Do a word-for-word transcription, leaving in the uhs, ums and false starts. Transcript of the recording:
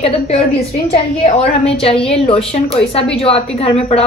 कहते हैं pure glycerine चाहिए और हमें चाहिए लोशन कोई सा भी जो आपके घर में पड़ा।